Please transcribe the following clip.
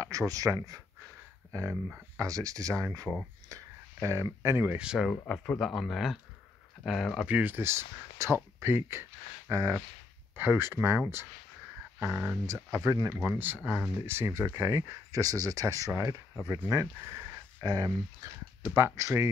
Lateral strength as it's designed for. Anyway, so I've put that on there. I've used this Topeak post mount, and I've ridden it once and it seems okay, just as a test ride. I've ridden it. The battery